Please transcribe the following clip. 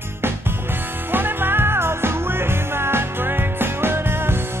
20 miles away might bring to an end.